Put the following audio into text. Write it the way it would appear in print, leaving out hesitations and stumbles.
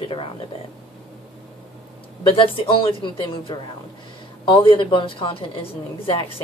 It around a bit. But that's the only thing that they moved around. All the other bonus content is in the exact same.